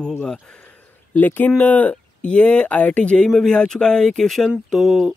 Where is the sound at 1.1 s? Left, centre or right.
Left; by 5.0 s centre.